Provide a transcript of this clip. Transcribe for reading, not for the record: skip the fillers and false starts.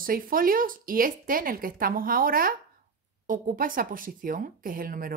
6 folios y este en el que estamos ahora ocupa esa posición, que es el número